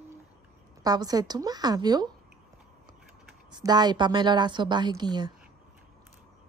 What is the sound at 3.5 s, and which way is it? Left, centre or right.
A woman's voice, centre.